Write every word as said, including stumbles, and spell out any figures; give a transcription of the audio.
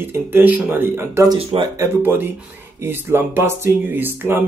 It intentionally, and that is why everybody is lambasting you, is slamming.